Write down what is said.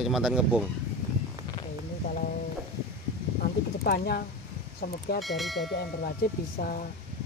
Kecamatan Ngebung. Ya, ini kalau nanti kedepannya semoga dari pihak yang berwajib bisa.